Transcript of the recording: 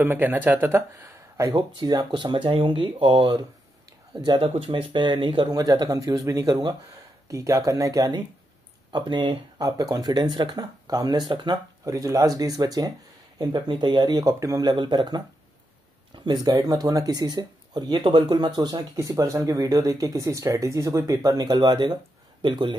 मैं कहना चाहता था। I hope चीज़ें आपको समझ आई होंगी और ज़्यादा कुछ मैं इस पर नहीं करूँगा, ज़्यादा कंफ्यूज भी नहीं करूँगा कि क्या करना है क्या नहीं। अपने आप पे कॉन्फिडेंस रखना, कामनेस रखना और ये जो लास्ट डेज बचे हैं इन पे अपनी तैयारी एक ऑप्टिमम लेवल पर रखना। मिसगाइड मत होना किसी से, और ये तो बिल्कुल मत सोचना कि किसी पर्सन की वीडियो देख के किसी स्ट्रैटेजी से कोई पेपर निकलवा देगा, बिल्कुल नहीं।